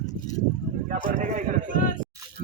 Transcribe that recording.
या बरं, का इकडे.